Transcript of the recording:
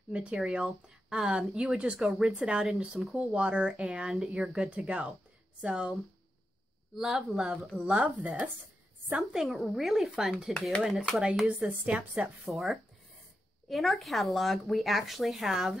material, you would just go rinse it out into some cool water and you're good to go. So love, love, love this. Something really fun to do, and it's what I use this stamp set for. In our catalog, we actually have